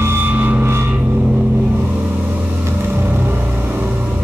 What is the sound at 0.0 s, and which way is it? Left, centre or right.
Vehicle, right.